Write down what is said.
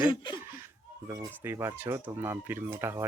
তো বুঝতেই পারছো, তো মাম্পির মোটা হওয়ার।